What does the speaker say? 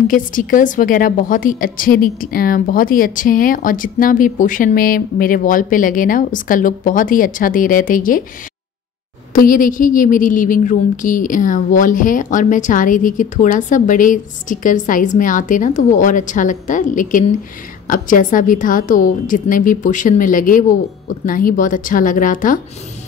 इनके स्टिकर्स वगैरह बहुत ही अच्छे हैं और जितना भी पोर्शन में मेरे वॉल पे लगे ना उसका लुक बहुत ही अच्छा दे रहे थे ये। तो ये देखिए, ये मेरी लिविंग रूम की वॉल है और मैं चाह रही थी कि थोड़ा सा बड़े स्टिकर साइज़ में आते ना तो वो और अच्छा लगता है, लेकिन अब जैसा भी था तो जितने भी पोर्शन में लगे वो उतना ही बहुत अच्छा लग रहा था।